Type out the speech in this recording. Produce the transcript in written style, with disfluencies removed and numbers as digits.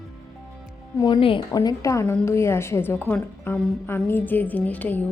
মনে অনেকটা আনন্দই আসে যখন আমি যে জিনিসটা।